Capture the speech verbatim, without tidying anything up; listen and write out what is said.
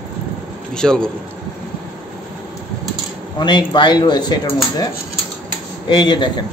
বিশাল বড়, অনেক বাইল রয়েছে এটার মধ্যে। এই যে দেখেন।